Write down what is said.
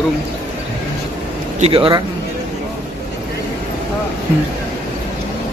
Tiga orang.